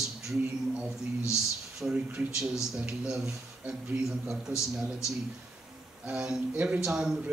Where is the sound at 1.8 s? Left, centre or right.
Centre.